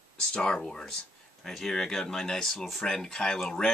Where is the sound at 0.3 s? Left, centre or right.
Centre.